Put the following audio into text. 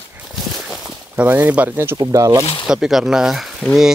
Katanya ini paritnya cukup dalam, tapi karena ini